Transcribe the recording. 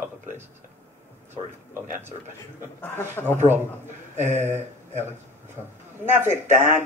Other places. Sorry, long answer. No problem. Ellen. Na verdade,